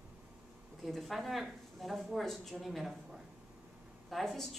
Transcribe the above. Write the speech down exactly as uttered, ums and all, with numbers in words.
Okay, the final metaphor is journey metaphor. Life is